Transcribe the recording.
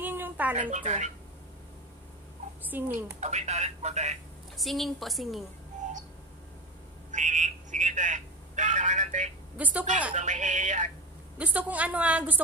Yung talent ko. Singing. Abay, talent mo, te. Singing po, singing. Singing? Sige, te. Kanta nga lang, te. Gusto kong ano gusto.